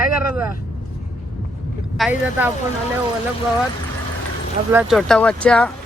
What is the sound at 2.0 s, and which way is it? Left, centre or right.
Speech, centre.